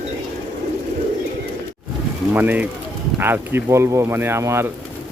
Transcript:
মানে আর কি বলবো, মানে আমার।